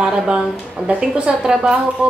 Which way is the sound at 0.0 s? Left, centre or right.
Centre.